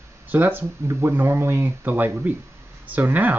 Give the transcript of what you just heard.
So that's what normally the light would be. So now